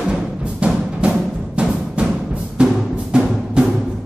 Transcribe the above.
(no speech)